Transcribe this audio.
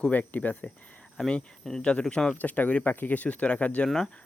খুব অ্যাক্টিভ আছে। আমি যতটুকু সম্ভব চেষ্টা করি পাখিকে সুস্থ রাখার জন্য।